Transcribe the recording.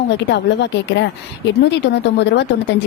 உங்ககிட்ட அவ்வளோவா கேட்குறேன்? 899 ரூபா 95.